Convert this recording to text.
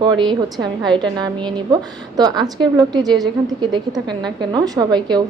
পরেই হচ্ছে আমি হাঁড়িটা নামিয়ে নিব। তো আজকের ব্লগটি যে যেখান থেকে দেখে থাকেন না কেন সবাইকে।